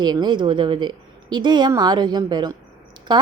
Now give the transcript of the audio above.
இது உதவுது. இதயம் ஆரோக்கியம் பெறும்.